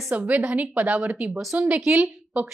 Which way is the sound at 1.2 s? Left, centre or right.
Centre.